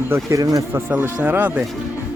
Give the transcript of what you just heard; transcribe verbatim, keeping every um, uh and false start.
До керівництва селищної ради.